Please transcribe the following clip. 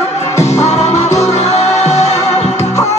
바람아 불어.